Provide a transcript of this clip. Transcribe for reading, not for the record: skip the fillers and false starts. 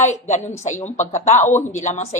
Ganun sa iyong pagkatao, hindi lamang sa